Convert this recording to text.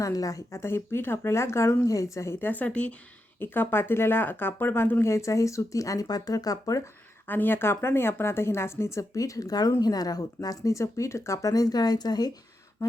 आणलं आहे. आता हे पीठ आपल्याला गाळून घ्यायचं आहे. त्यासाठी एका पातेल्याला कापड बांधून घ्यायचं आहे, सुती आणि पातळ कापड. आणि या कापडाने आपण आता हे नाचणीचं पीठ गाळून घेणार आहोत. नाचणीचं पीठ कापडानेच गाळायचं आहे.